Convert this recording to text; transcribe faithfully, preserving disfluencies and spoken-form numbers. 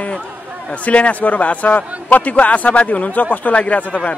शिलान्यास गर्नुभएको छ, कतिको आशावादी हुनुहुन्छ, कस्तो लागिरहेछ तपाईँहरू?